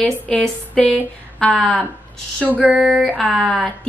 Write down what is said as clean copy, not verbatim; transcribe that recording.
Es este Sugar.